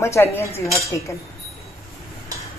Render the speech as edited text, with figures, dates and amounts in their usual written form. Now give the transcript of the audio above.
Much onions you have taken?